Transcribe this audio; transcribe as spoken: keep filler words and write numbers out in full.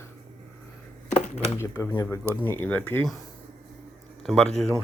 Będzie pewnie wygodniej i lepiej. Tym bardziej, że muszę